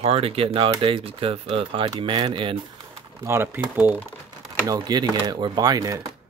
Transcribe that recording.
Hard to get nowadays because of high demand and a lot of people, you know, getting it or buying it.